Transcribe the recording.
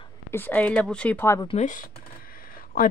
It's a level 2 Piebald Moose. I